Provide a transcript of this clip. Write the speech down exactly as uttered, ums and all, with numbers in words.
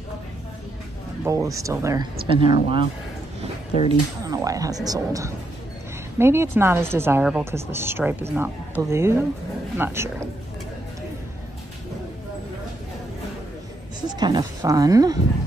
That bowl is still there. It's been here a while. thirty. I don't know why it hasn't sold. Maybe it's not as desirable because the stripe is not blue. I'm not sure. This is kind of fun.